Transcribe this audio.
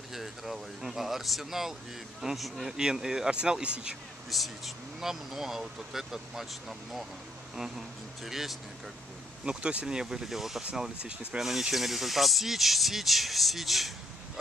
Играла, и Арсенал и кто еще? И Арсенал и Сич. И Сич. Намного, вот этот матч намного интереснее, как бы. Ну, кто сильнее выглядел, вот Арсенал или Сич, несмотря на ничейный результат? Сич, Сич, Сич.